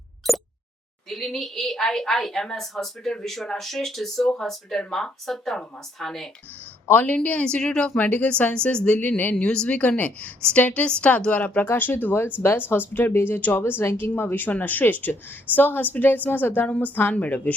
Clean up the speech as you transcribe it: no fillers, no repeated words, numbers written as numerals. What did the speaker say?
દિલ્હીની એઆઈઆઈએમએસ હોસ્પિટલ વિશ્વના શ્રેષ્ઠ 100 હોસ્પિટલમાં 97મા સ્થાને. All India Institute of Medical Sciences, દિલ્હીને ન્યૂઝવીક અને સ્ટેટિસ્ટા દ્વારા પ્રકાશિત world's best hospital 2024 રેન્કિંગમાં વિશ્વના શ્રેષ્ઠ 100 હોસ્પિટલ્સમાં 97મું સ્થાન મેળવ્યું.